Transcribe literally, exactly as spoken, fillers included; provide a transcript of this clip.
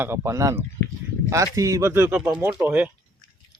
આ કપા નાનો, આથી બધો કપા મોટો છે.